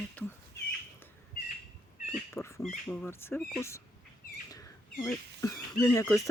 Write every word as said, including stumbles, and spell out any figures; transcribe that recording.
Тут парфум Flower Circus. Але він якось.